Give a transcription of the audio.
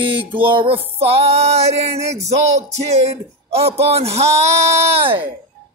Glorified and exalted up on high.